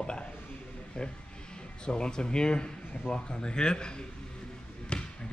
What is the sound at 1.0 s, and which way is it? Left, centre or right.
A man's voice, centre.